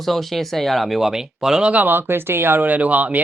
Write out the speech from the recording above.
ဆုံးရှင်းဆက်ရတာမျိုးပါပဲ။ဘောလုံးလောကမှာခရစ္စတီယာရိုနယ်ဒိုဟာအမြဲ